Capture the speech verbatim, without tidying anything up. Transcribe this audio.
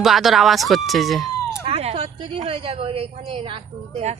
বাদর আওয়াজ করছে যে। শাক চচ্চড়ি হয়ে যাবে ওই এখানে না তুলতে।